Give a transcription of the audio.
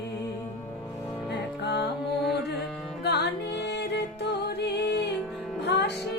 একা মোর গানের তরী ভাসি।